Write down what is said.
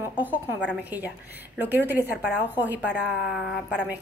Ojos como para mejillas. Lo quiero utilizar para ojos y para mejillas.